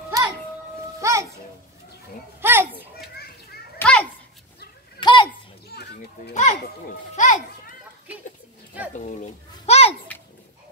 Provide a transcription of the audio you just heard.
Heads! Heads! Heads! Heads! Heads! Nagigising nito yung Heads! Heads! Natulog. Heads!